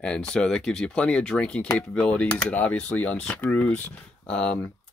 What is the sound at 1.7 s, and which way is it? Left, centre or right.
Speech, left.